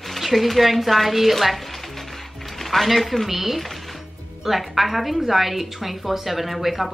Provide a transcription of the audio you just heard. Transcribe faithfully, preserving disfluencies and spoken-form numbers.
Triggers your anxiety. Like, I know for me, like I have anxiety twenty-four seven. I wake up